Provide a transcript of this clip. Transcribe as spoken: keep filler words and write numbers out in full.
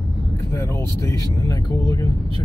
Look at that old station. Isn't that cool looking? Check